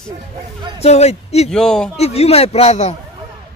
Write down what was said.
So wait, if you my brother.